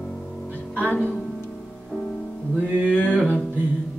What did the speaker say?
But I know where I've been.